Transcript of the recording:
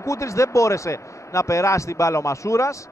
Κούτρης δεν μπόρεσε να περάσει την μπάλα ο Μασούρας.